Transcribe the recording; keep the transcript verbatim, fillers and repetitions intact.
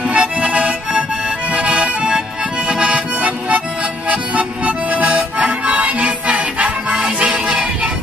(no speech)